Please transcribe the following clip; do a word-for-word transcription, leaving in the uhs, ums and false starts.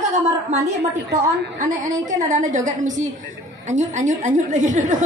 Kamar mandi sama TikTok on aneh-aneh kan ada aneh joget misi anyut anyut anyut lagi dulu.